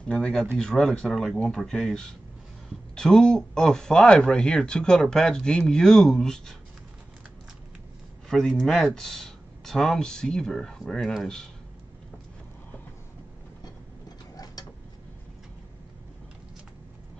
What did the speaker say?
And then they got these relics that are like one per case. 2 of 5 right here. 2-color patch, game used for the Mets. Tom Seaver. Very nice.